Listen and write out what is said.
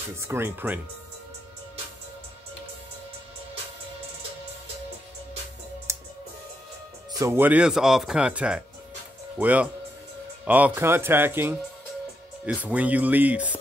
And screen printing. So what is off contact? Well, off contacting is when you leave